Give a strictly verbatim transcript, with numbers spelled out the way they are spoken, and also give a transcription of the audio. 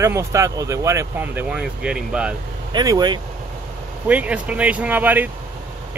Thermostat or the water pump, the one is getting bad. Anyway, quick explanation about it.